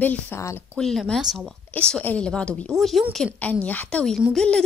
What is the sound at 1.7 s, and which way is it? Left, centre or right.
Speech, left.